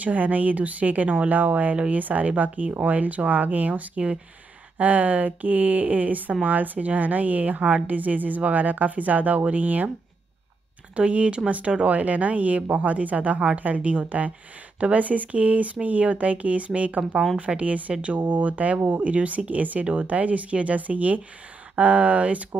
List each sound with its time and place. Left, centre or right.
0.0 s a woman's voice: right
11.0 s a woman's voice: right